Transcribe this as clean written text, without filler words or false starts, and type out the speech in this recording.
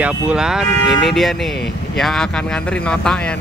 Tiap bulan ini dia nih yang akan nganterin notanya.